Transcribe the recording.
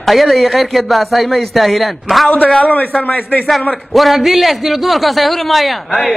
Ayada iyo kayrkeed ba asaay ma istaahilaan. Maxaa u dagaalamaysaan? Ma isdaysaan marka? War haddii la isdilo dumarkaas ay huri maayaan.